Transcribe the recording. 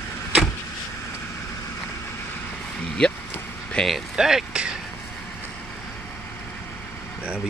Yep, Pan deck. Now we